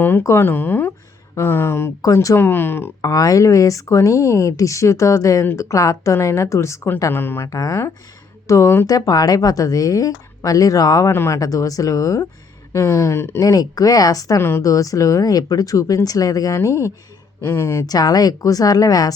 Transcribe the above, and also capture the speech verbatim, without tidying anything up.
తోముకోను, కొంచెం ఆయిల్ వేసుకొని టిష్యూతో క్లాత్తోనైనా తుడుచుకుంటాను అనమాట. తోమితే పాడైపోతుంది, మళ్ళీ రావు అనమాట దోశలు. నేను ఎక్కువే వేస్తాను దోశలు, ఎప్పుడు చూపించలేదు కానీ చాలా ఎక్కువ సార్లే వేస్తాను.